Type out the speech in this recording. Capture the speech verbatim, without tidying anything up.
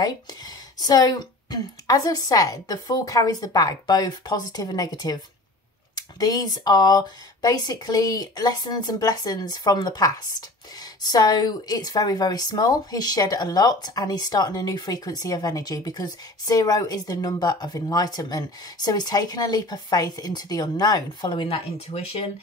So, as I've said, the Fool carries the bag, both positive and negative. These are basically lessons and blessings from the past. So it's very, very small. He's shed a lot and he's starting a new frequency of energy because zero is the number of enlightenment. So he's taken a leap of faith into the unknown, following that intuition.